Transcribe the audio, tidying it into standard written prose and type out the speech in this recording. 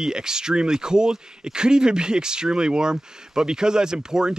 Extremely cold. It could even be extremely warm, but because that's important.